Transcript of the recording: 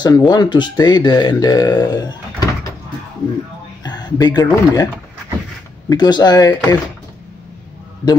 Want to stay there in the bigger room, yeah, because if the